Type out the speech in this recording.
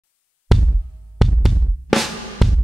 (no speech)